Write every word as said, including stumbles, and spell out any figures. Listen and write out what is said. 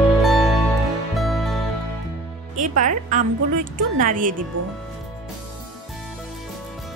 এবার আমগুলো একটু নাড়িয়ে দিব।